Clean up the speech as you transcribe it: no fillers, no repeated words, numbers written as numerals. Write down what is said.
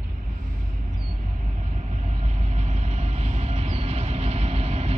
(no speech)